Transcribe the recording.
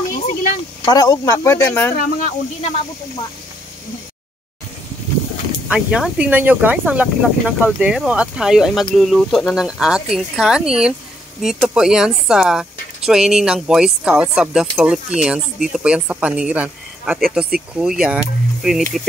Sige lang. Para ugma, pwede man. Mga undi na maabot ugma. Ayan, tingnan nyo guys, ang laki-laki ng kaldero at tayo ay magluluto na ng ating kanin. Dito po yan sa training ng Boy Scouts of the Philippines. Dito po yan sa Paniran. At ito si Kuya, priniprepare.